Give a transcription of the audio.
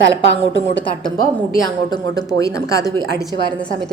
തലപ്പ അങ്ങോട്ടും ഇങ്ങോട്ടും തട്ടുമ്പോൾ മുടി അങ്ങോട്ടും ഇങ്ങോട്ടും പോയി നമുക്കത് അടിച്ച് വാരുന്ന സമയത്ത്.